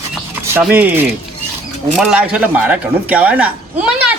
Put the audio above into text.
તમે ઉંમર લાયક છો એટલે મારે ઘણું જ કહેવાય ને. ઉંમરના.